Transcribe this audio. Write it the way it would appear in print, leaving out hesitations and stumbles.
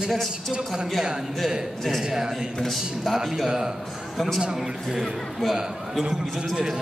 제가 직접 간 게 아닌데 이제 제 안에 있던 신 나비가 평창 그 뭐야 용평 리조트에.